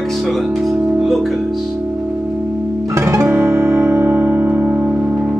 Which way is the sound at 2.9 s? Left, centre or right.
Right.